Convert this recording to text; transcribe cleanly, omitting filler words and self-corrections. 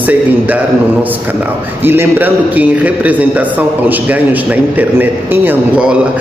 Conseguem dar no nosso canal. E lembrando que em representação aos ganhos na internet em Angola,